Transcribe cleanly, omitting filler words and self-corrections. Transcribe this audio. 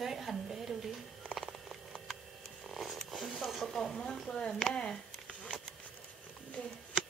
เฮ้ยหันไปให้ดูดิ มันสกปรกมากเลยอะแม่ ดูดิ